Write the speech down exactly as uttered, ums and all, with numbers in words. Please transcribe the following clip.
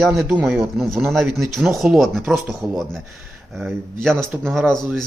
Я не думаю, от, ну, воно навіть не воно холодне, просто холодне. Е, Я наступного разу візьму.